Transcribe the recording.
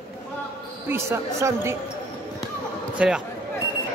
Pisa Santi. Se le va.